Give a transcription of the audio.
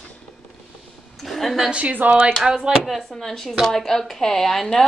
And then she's all like, I was like this, and then she's all like, okay, I know.